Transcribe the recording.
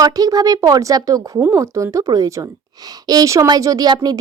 সঠিকভাবে পর্যাপ্ত ঘুম অত্যন্ত প্রয়োজন। এই সময় যদি আপনি